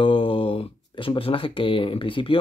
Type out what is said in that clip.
Es un personaje que en principio